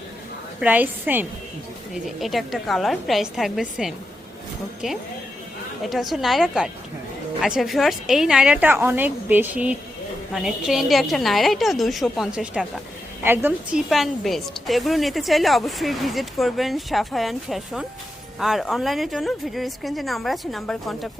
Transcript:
Price same. এই যে এটা একটা কালার, প্রাইস থাকবে সেম। ওকে, এটা হচ্ছে নাইরা কাট। আচ্ছা ভিউয়ার্স, এই নাইরাটা অনেক বেশি মানে ট্রেন্ডে একটা নাইরা, এটা 250 টাকা, একদম chip and best. তো এগুলো নিতে চাইলে অবশ্যই ভিজিট করবেন সাফায়ান ফ্যাশন। আর অনলাইনের জন্য ভিডিওর স্ক্রিন যে নাম্বার আছে, নাম্বার কন্ট্যাক্ট।